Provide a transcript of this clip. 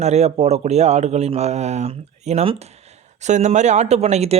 நிறையா போடக்கூடிய ஆடுகளின் இனம். ஸோ இந்த மாதிரி ஆட்டு பண்ணைக்கு.